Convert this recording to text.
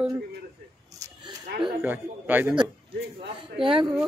প্রায় দিন। হ্যাঁ গো।